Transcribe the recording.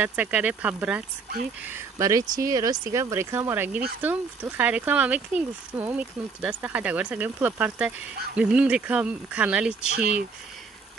Каде по-братски. Барои чи? Рости гап, рекламара гирифтум, гуфтум: «Хай, реклама мекунӣ?» Гуфтум: «О, мекунам». Ту даста хай договориться кардем, пула парта мебинем, реклам канали чи.